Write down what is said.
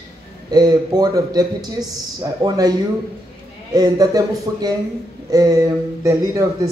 Board of Deputies, I honor you. And Ntate Mofokeng, the leader of the